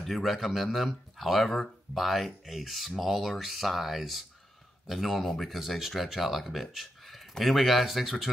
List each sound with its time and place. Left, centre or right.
0.0 s speech: centre
5.6 s speech: centre